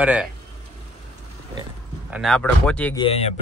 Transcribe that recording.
અરે અને આપણે પહોંચી ગયા અહીંયા.